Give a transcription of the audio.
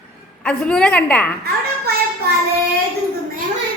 അസ്ലൂനെ കണ്ടാ? അവിടെ പോയ പലതും തിന്നു. ഞങ്ങൾ.